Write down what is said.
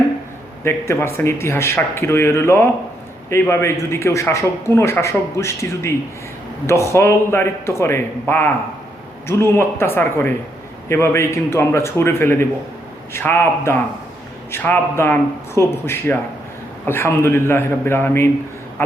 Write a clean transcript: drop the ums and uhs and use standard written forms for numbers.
দেখতে পাচ্ছেন ইতিহাস সাক্ষী রয়ে রইল। এইভাবে যদি কেউ শাসক, কোনো শাসক গোষ্ঠী যদি দখলদারিত্ব করে বা জুলুম অত্যাচার করে, এভাবেই কিন্তু আমরা ছুঁড়ে ফেলে দেব। সাবধান, সাবধান, খুব হুঁশিয়ার। আলহামদুলিল্লাহ রাব্বিল আলামিন।